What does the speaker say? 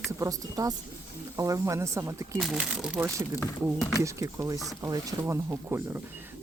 Це просто таз, але в мене саме такий був горщик у кішки колись, але червоного кольору.